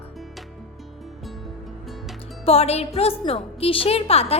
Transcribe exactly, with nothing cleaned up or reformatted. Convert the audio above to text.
পরের প্রশ্ন, কিসের পাতা?